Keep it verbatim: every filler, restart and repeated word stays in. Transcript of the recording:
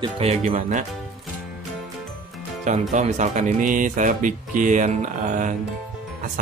Kayak gimana. Contoh misalkan ini saya bikin uh,